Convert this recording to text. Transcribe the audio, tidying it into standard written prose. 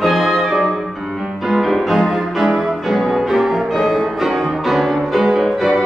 (no speech)